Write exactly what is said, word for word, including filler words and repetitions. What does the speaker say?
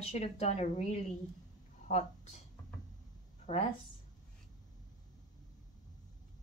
I should have done a really hot press.